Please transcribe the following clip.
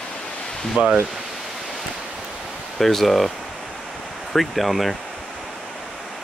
But there's a creek down there.